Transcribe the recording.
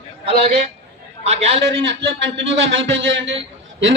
అలాగే ఆ గ్యాలరీని అట్లే కంటిన్యూగా మెయింటైన్ చేయండి.